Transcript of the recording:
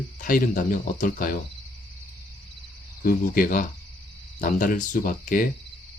타이른다면 어떨까요? 그 무게가 남다를 수밖에.